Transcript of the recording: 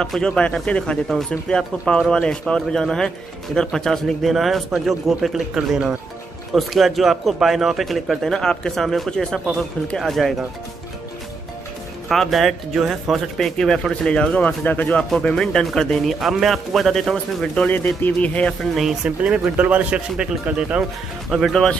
आपको जो बाय करके दिखा देता हूँ। सिंपली आपको पावर वाले हैश पावर पे जाना है, इधर 50 लिख देना है, उसके बाद जो गो पे क्लिक कर देना है। उसके बाद जो आपको बाय now पे क्लिक करते हैं ना, आपके सामने कुछ ऐसा पॉपअप खुल के आ जाएगा। आप डायरेक्ट जो है फॉसेट पे की वेबसाइट चले जाओगे, वहाँ से जाकर जो आपको पेमेंट डन कर देनी है। अब मैं आपको बता देता हूँ इसमें विड्रॉल ये देती भी है या फिर नहीं। सिंपली मैं विड्रॉल वाले सेक्शन पे क्लिक कर देता हूँ और विड्रॉल वाले